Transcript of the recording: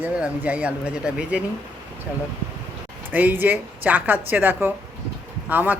যাবে। আমি যাই আলু ভাজাটা ভেজে নিই, চলো। এই যে চা খাচ্ছে দেখো, আমার।